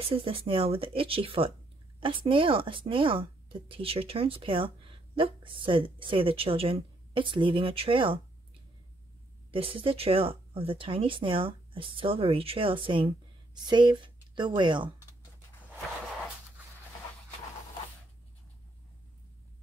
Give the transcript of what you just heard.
This is the snail with the itchy foot. A snail, a snail! The teacher turns pale. Look, say the children, it's leaving a trail. This is the trail of the tiny snail, a silvery trail saying, "Save the whale."